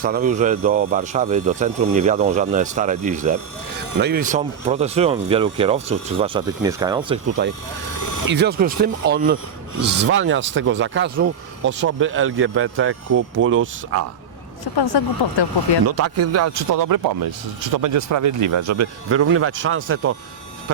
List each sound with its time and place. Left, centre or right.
0.0 s speech: centre
7.9 s vehicle: left
8.3 s speech: centre
14.6 s speech: left
15.9 s speech: right